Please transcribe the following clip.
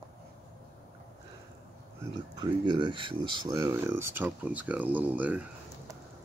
They look pretty good actually in this layout. Yeah, this top one's got a little there.